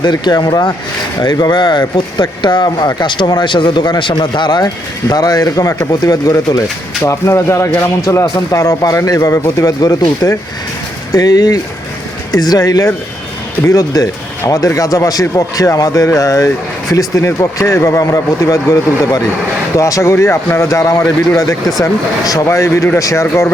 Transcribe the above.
তাদেরকে আমরা এইভাবে প্রত্যেকটা কাস্টমার এসে যে দোকানের সামনে দাঁড়ায় দাঁড়ায় এরকম একটা প্রতিবাদ গড়ে তোলে। তো আপনারা যারা গ্রাম অঞ্চলে আছেন তারাও পারেন এইভাবে প্রতিবাদ গড়ে তুলতে। এই ইসরায়েলের বিরুদ্ধে, আমাদের গাজাবাসীর পক্ষে, আমাদের ফিলিস্তিনের পক্ষে এভাবে আমরা প্রতিবাদ গড়ে তুলতে পারি। তো আশা করি আপনারা যারা আমার এই ভিডিওটা দেখতেছেন সবাই এই ভিডিওটা শেয়ার করবেন।